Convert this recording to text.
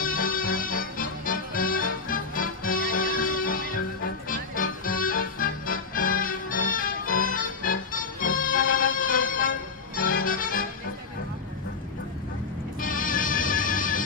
(no speech)